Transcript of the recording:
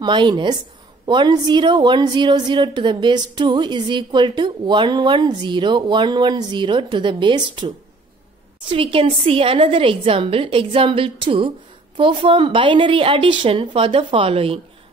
Minus 10100 to the base 2 is equal to 110110 to the base 2. Next we can see another example, example 2. Perform binary addition for the following.